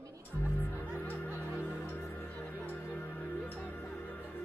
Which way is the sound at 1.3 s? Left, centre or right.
Right.